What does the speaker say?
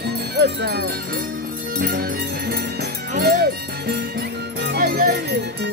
Esa. ¡Ay! ¡Ay, ay!